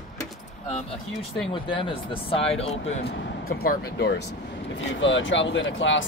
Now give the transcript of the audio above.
A huge thing with them is the side open compartment doors. If you've traveled in a class